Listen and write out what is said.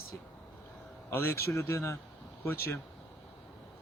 Але якщо людина хоче